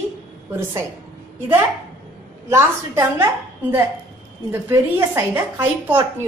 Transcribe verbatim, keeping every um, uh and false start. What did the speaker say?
ஒரு சைடு. இதை லாஸ்ட் டேர்ம்ல இந்த இந்த பெரிய சைடை ஹைபாட்னியூஸ்.